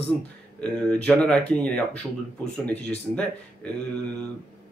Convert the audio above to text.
Caner Erkin'in yine yapmış olduğu bir pozisyon neticesinde.